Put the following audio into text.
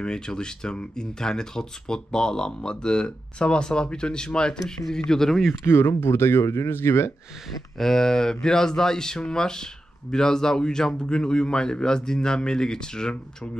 Çalıştım. İnternet hotspot bağlanmadı. Sabah sabah bir ton işimi hallettim. Şimdi videolarımı yüklüyorum. Burada gördüğünüz gibi. Biraz daha işim var. Biraz daha uyuyacağım. Bugün uyumayla, biraz dinlenmeyle geçiririm. Çok